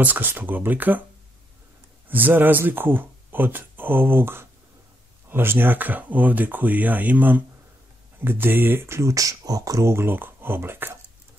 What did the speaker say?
Kockastog oblika, za razliku od ovog lažnjaka ovde koji ja imam, gde je ključ okruglog oblika.